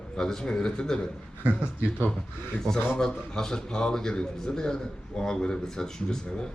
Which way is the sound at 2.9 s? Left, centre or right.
Centre.